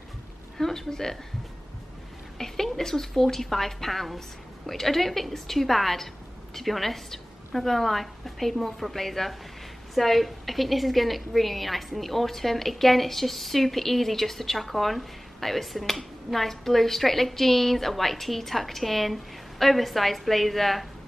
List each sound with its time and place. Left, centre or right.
0.6 s a woman's voice: centre
2.3 s a woman's voice: centre